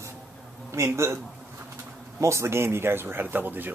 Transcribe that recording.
I mean, most of the game you guys had a double-digit